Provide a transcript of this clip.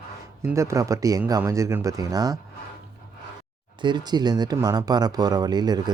இந்த ப்ராப்பர்ட்டி எங்கே அமைஞ்சிருக்குன்னு பார்த்தீங்கன்னா, திருச்சியிலேருந்துட்டு மணப்பாறை போகிற வழியில் இருக்குது.